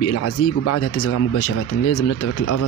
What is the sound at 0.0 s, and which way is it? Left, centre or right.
Speech, left.